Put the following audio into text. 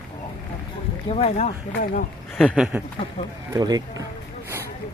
เก็บไว้เนาะเก็บไว้เนาะ ตัวเล็ก